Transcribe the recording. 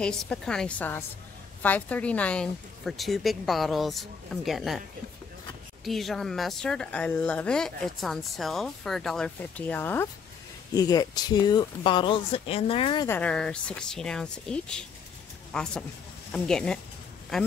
Pace picante sauce, $5.39 for two big bottles. I'm getting it. Dijon mustard, I love it. It's on sale for $1.50 off. You get two bottles in there that are 16 ounce each. Awesome. I'm getting it. I'm